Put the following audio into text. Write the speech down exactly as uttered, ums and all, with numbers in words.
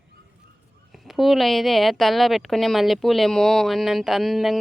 పూలు అయితే తలలో పెట్టుకునే మల్లె పూలేమో అన్నంత అందంగా.